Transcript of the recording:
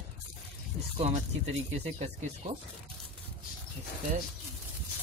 इसको हम अच्छी तरीके से कस के इसको इस पर।